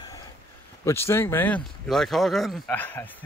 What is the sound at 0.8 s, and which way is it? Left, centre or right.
Speech, centre.